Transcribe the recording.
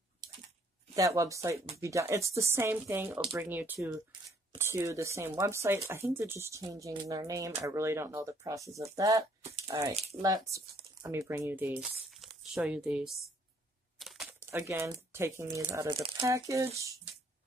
That website will be done. It's the same thing. It'll bring you to the same website. I think they're just changing their name. I really don't know the process of that. All right, let me bring you these, show you these. Again, taking these out of the package.